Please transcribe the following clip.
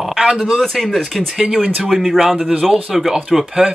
And another team that's continuing to win me round and has also got off to a perfect